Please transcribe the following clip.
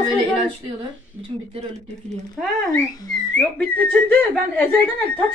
Böyle ilaçlıyorlar. Bütün bitler ölüp dökülüyor. He. Yok bitti şimdi. Ben ezelden.